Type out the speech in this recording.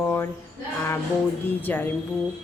বৌদি, জামাইবাবু।